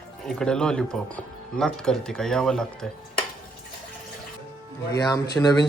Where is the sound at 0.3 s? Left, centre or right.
Centre.